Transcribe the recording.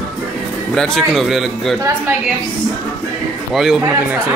But that chicken over there look good. So that's my gifts. While you open up your next one.